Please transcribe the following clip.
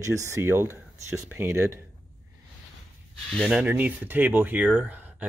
Edge is sealed, it's just painted. And then underneath the table here, I